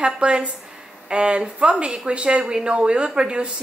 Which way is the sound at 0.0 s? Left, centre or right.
Centre.